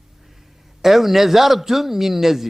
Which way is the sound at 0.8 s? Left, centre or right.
Centre.